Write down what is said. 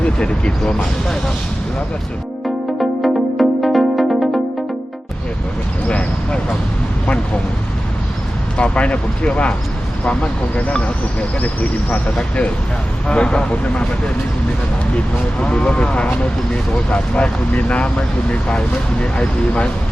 พืชเศรษฐกิจตัวใหม่ ใช่ครับ แล้วก็จุด ประเทศเหมือนกับแข็งแรง ใช่ครับ มั่นคง ต่อไปเนี่ยผมเชื่อว่าความมั่นคงทางด้านสาธารณสุขเนี่ยก็จะคือ infrastructure เหมือนกับผมจะมาประเทศนี้คุณมีสนามบินไหมคุณมีรถไฟฟ้าไหมคุณมีโทรศัพท์ไหมคุณมีน้ำไหมคุณมีไฟไหมคุณมีไอทีไหม